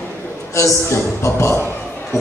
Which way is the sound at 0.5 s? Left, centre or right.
Left.